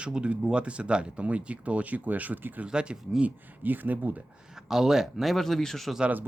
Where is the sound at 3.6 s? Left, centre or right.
Right.